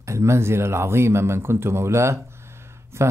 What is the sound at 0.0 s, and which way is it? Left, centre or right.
Speech, right.